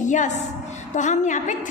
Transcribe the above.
Yes, तो हम यहाँ पे।